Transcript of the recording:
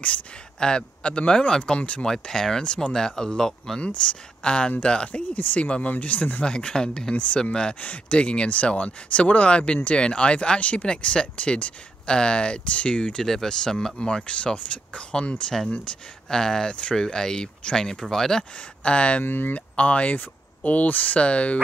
At the moment, I've gone to my parents. I'm on their allotments, and I think you can see my mum just in the background doing some digging and so on. So what have I been doing? I've actually been accepted to deliver some Microsoft content through a training provider. I've also